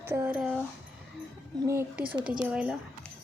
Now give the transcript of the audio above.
तर मी एकटीच होती जेवायला.